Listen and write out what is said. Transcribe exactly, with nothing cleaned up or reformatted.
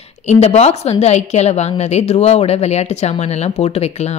இந்த பாக்ஸ் வந்து ஐக்கியாவில் வாங்கினதே துருவாவோட விளையாட்டு சாமானெல்லாம் போட்டு வைக்கலாம்.